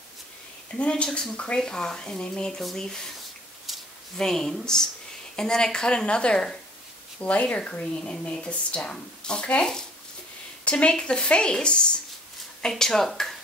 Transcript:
And then I took some Craypas and I made the leaf veins. And then I cut another lighter green and made the stem, okay? To make the face, I took